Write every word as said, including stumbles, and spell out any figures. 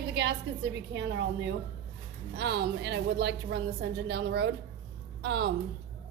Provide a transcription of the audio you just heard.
The gaskets if you can, they're all new. Um, and I would like to run this engine down the road. Um,